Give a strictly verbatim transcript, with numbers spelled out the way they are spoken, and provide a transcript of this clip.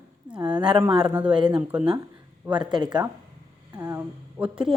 നിറം മാറുന്നത് വരെ നമുക്കൊന്ന് വറുത്തെടുക്കാം. ഒത്തിരി.